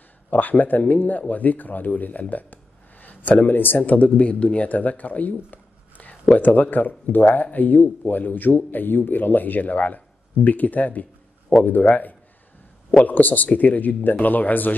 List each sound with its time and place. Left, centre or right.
0.3 s speech: left